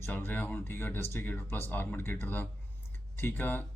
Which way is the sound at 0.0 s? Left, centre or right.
Left.